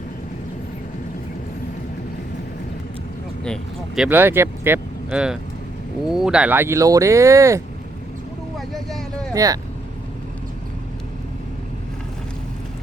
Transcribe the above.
นี่เก็บเลยเก็บเก็บเออ อู้ได้หลายกิโลดิ ดูอ่ะเยอะแยะเลย เนี่ย